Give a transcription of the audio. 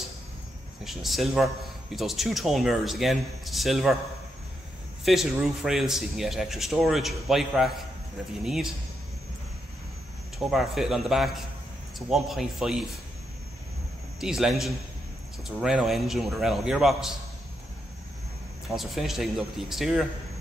Finished in silver. You've those two-tone mirrors again, it's silver. Fitted roof rails so you can get extra storage, a bike rack, whatever you need. Tow bar fitted on the back. It's a 1.5 diesel engine, so it's a Renault engine with a Renault gearbox. Once we're finished taking a look at the exterior.